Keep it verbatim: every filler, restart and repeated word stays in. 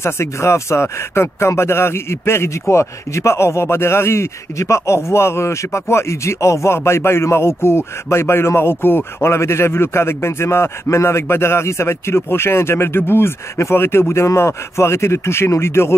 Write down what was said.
Ça, c'est grave, ça. Quand, quand Badr Hari, il perd, il dit quoi? Il dit pas au revoir Badr Hari, il dit pas au revoir, euh, je sais pas quoi, il dit au revoir, bye bye le Marocco, bye bye le Marocco. On l'avait déjà vu le cas avec Benzema, maintenant avec Badr Hari, ça va être qui le prochain? Jamel Debbouze. Mais faut arrêter au bout d'un moment, faut arrêter de toucher nos leaders.